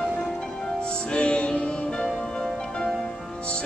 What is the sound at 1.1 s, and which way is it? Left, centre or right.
Music, left.